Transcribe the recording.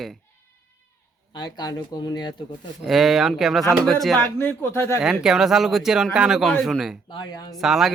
আর কানো কমনে এত কথা। এই এখন ক্যামেরা চালু করছি। বাগনি কোথায় থাকে? এখন ক্যামেরা চালু করছি, এখন কানে কম শুনে। বাড়ি। চালা।